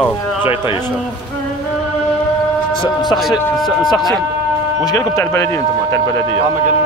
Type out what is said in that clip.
جاي طيش. نسقسي واش قال لكم تاع البلدية أنتم تاع البلدية؟ ما.